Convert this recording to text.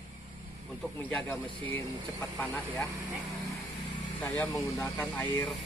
Untuk menjaga mesin cepat panas ya, saya menggunakan air.